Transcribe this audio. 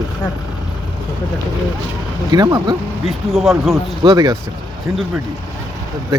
কি নাম আপনার? বিষ্ণুগোপাল ঘোষ। কোথা থেকে আসছেন? সিন্দুরপেটি।